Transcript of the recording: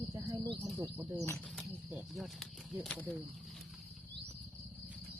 ที่จะให้ลูกมันดกกว่าเดิม ให้แตกยอดเยอะกว่าเดิม